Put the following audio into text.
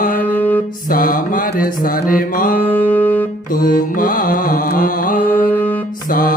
সা মা রে সা রে মা, তোমার সা।